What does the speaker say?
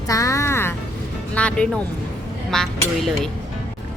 จ้า ราดด้วยนม มาลุยเลย